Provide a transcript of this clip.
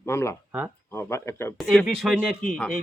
মামলা। হ্যাঁ। হ্যাঁ, এই বিষয় নিয়ে কি এই।